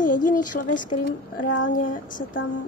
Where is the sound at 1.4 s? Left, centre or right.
Left.